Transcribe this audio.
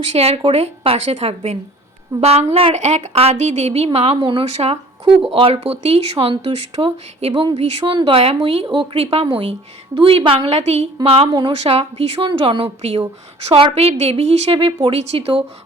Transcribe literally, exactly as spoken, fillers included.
Share করে পাশে থাকবেন। বাংলার এক আদি দেবী মা মনসা খুব অল্পতেই সন্তুষ্ট এবং ভীষণ দয়াময়ী ও কৃপাময়ী। দুই বাংলাতেই মা মনসা ভীষণ জনপ্রিয়। সর্পের দেবী হিসেবে পরিচিত।